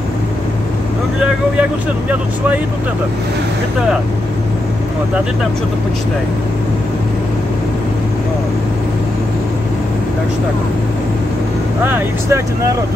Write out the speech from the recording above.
Ну, я говорю, сын, у меня тут свои тут это, GTA. Вот, а ты там что-то почитай. Вот. Так что так. А, и кстати, народ,